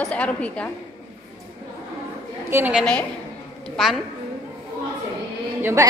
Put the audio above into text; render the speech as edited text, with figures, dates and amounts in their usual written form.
Aerobika. Kene kene depan. Ya, Mbak.